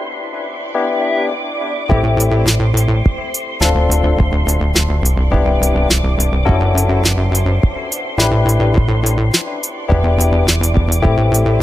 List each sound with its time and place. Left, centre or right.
1.9 s music: centre